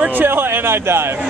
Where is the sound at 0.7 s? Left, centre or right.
Right.